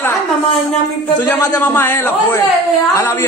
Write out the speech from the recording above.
Ay, mamá, mi Tú llamaste a mamá Ela, fue. A la